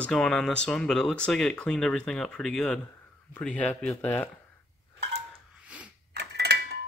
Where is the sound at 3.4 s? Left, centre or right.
Left.